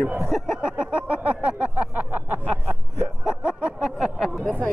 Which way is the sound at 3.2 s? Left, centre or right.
Centre.